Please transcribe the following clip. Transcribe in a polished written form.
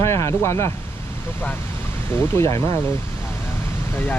ให้อาหารทุกวันป่ะ ทุกวัน โอ้ตัวใหญ่มากเลย ตัวใหญ่